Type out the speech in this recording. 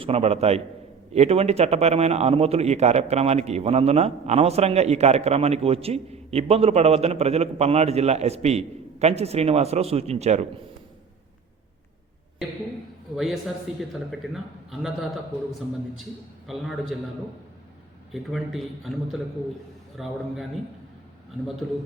తీసుకునబడతాయి. ఎటువంటి చట్టపరమైన అనుమతులు ఈ కార్యక్రమానికి ఇవ్వనందున అనవసరంగా ఈ కార్యక్రమానికి వచ్చి ఇబ్బందులు పడవద్దని ప్రజలకు పల్నాడు జిల్లా ఎస్పీ కంచి శ్రీనివాసరావు సూచించారు. రేపు వైఎస్ఆర్సీపీ తలపెట్టిన అన్నదాత పోరుకు సంబంధించి పల్నాడు జిల్లాలో ఎటువంటి అనుమతులకు రావడం కానీ, అనుమతులు.